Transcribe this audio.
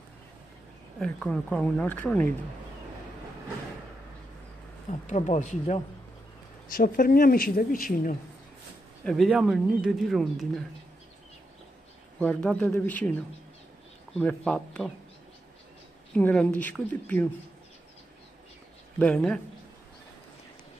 Eccolo qua un altro nido. A proposito, soffermiamoci da vicino e vediamo il nido di rondine. Guardate da vicino come è fatto. Ingrandisco di più. Bene.